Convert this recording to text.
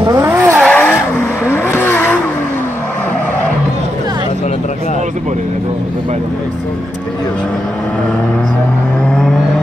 Θα τον τρακάρει. Δεν μπορεί, δεν πάει να Τελείωσε.